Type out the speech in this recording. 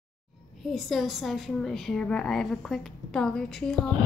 Hey, so sorry for my hair, but I have a quick Dollar Tree haul.